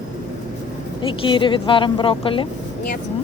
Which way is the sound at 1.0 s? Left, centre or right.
Centre.